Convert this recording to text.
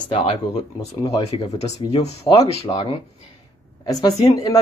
Der Algorithmus und häufiger wird das Video vorgeschlagen. Es passieren immer